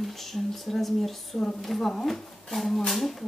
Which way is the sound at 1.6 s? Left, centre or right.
Centre.